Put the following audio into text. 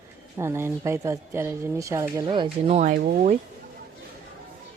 અને એને ભાઈ તો અત્યારે જે નિશાળે ગયેલો હોય, હજી ન આવ્યો હોય.